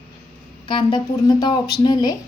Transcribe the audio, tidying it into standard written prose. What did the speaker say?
कांदा पूर्णतः ऑप्शनल आहे.